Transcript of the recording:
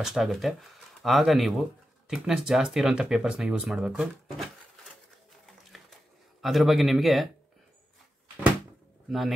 ಕಷ್ಟ ಆಗುತ್ತೆ. ಆಗ ನೀವು ಥಿಕ್ನೆಸ್ ಜಾಸ್ತಿ ಇರೋಂಥ ಪೇಪರ್ಸ್ನ ಯೂಸ್ ಮಾಡಬೇಕು. ಅದ್ರ ಬಗ್ಗೆ ನಿಮಗೆ ನಾನು.